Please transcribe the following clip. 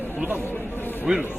Buradan mı? Buyurun.